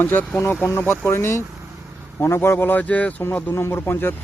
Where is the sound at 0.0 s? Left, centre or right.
Left.